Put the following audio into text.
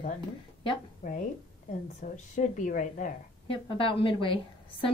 Button. Yep. Right? And so it should be right there. Yep, about midway.